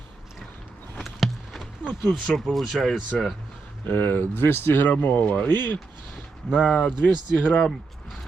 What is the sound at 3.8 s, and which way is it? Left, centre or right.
Speech, left.